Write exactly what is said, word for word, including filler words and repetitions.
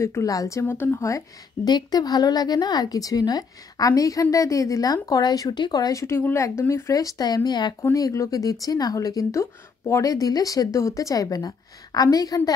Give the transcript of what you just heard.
একটু লালচে মতন হয়, দেখতে ভালো লাগে না আর কিছুই নয়। আমি এইখানটায় দিয়ে দিলাম কড়াইশুঁটি। কড়াইশুঁটিগুলো একদমই ফ্রেশ, তাই আমি এখনই এগুলোকে দিচ্ছি, না হলে কিন্তু পরে দিলে সেদ্ধ হতে চাইবে না। আমি এইখানটায়।